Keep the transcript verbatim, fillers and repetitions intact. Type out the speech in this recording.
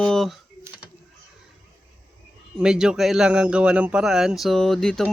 Medyo kailangan gawa ng paraan. So dito.